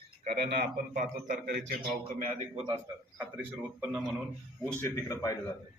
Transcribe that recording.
कारण आपण पाहतो तरकारीचे भाव कमी अधिक होत असतात. खात्रीशीर उत्पन्न म्हणून ऊस शेतीकडे पाहिलं जातं.